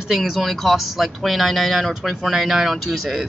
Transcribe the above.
Things only cost like $29.99 or $24.99 on Tuesdays.